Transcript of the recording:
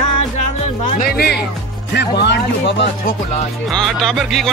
नहीं, नहीं, थे बांट दियो बाबा, चोखो लागे। हाँ, टाबर की।